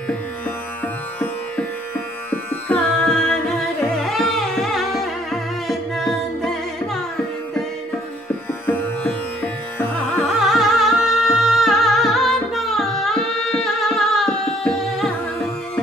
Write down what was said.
Kanha Re Nanda Nandana. Kanha.